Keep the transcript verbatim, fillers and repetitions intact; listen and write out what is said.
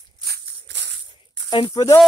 And for those